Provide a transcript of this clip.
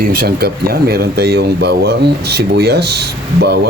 Yung sangkap niya, meron tayong bawang, sibuyas, bawang,